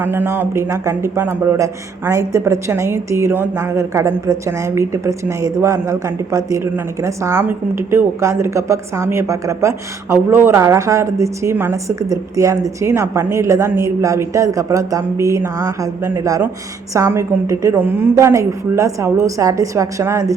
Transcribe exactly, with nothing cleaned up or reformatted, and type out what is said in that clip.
பண்ணணும் அப்படின்னா கண்டிப்பாக நம்மளோட அனைத்து பிரச்சனையும் தீரும். நாங்கள் கடன் பிரச்சனை, வீட்டு பிரச்சனை எதுவாக இருந்தாலும் கண்டிப்பாக தீரும்னு நினைக்கிறேன். சாமி கும்பிட்டுட்டு உட்காந்துருக்கப்ப சாமியை பார்க்குறப்ப அவ்வளோ ஒரு அழகாக இருந்துச்சு, மனசுக்கு திருப்தியாக இருந்துச்சு. நான் பன்னீரில் தான் நீர் விழாவிட்டு அதுக்கப்புறம் தம்பி, நான், ஹஸ்பண்ட் எல்லோரும் சாமி கும்பிட்டுட்டு ரொம்ப அன்றைக்கி ஃபுல்லாக அவ்வளோ சாட்டிஸ்ஃபேக்ஷனாக இருந்துச்சு.